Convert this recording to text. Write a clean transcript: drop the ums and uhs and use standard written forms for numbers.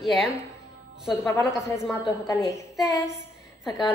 Yeah. So το παραπάνω καθάρισμα το έχω κάνει εχθές. Θα κάνω.